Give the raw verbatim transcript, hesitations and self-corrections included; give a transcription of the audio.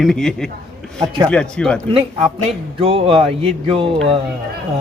नहीं है। इसलिए अच्छी अच्छा तो बात है। नहीं, आपने जो अ, ये जो अ,